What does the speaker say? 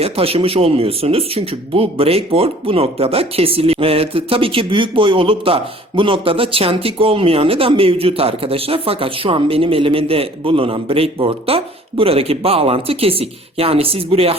Taşımış olmuyorsunuz. Çünkü bu breadboard bu noktada kesili. Evet, tabii ki büyük boy olup da bu noktada çentik olmayanı da mevcut arkadaşlar. Fakat şu an benim elimde bulunan breadboard'da buradaki bağlantı kesik. Yani siz buraya